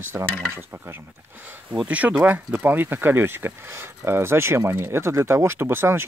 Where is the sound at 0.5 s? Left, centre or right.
Right.